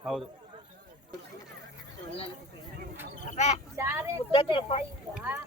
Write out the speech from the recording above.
ಹೌದು.